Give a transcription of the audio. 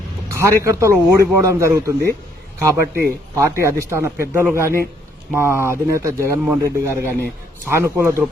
కార్యకర్తలు ఓడిపోవడం జరుగుతుంది. కాబట్టి పార్టీ అధిష్టాన పెద్దలు కానీ మా అధినేత జగన్మోహన్ రెడ్డి గారు కానీ సానుకూల.